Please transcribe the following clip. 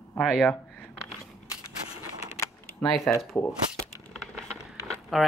All right, y'all. Nice ass pull. All right.